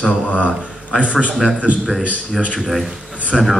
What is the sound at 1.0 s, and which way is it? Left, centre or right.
Speech, right.